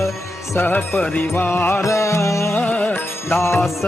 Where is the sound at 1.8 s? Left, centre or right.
Left.